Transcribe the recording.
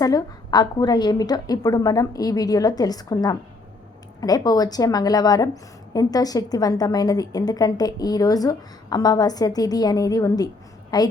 అసలు ఆ కూర ఏమిటో ఇప్పుడు మనం ఈ వీడియోలో తెలుసుకుందాం. రేపు వచ్చే మంగళవారం ఎంతో శక్తివంతమైనది. ఎందుకంటే ఈరోజు అమావాస్య తిథి అనేది ఉంది.